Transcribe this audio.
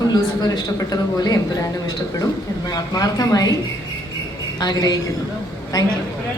Lucifer ഇഷ്ടപ്പെട്ടതുപോലെ എമ്പുരാനും ഇഷ്ടപ്പെടും എന്ന് ആത്മാർത്ഥമായി ആഗ്രഹിക്കുന്നു. Thank you.